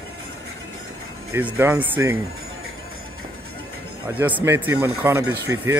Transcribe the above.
He's dancing. I just met him on Carnaby Street here.